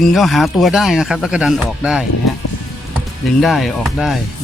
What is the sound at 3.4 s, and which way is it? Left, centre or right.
Speech, centre.